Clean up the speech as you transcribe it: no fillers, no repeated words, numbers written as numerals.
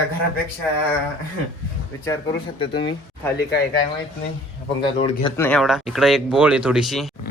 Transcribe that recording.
घरापेक्षा विचार करू शकता तुम्ही. खाली काय काय माहित नाही, आपण काय लोड घेत नाही एवढा. इकडे एक बोळ आहे थोडीशी.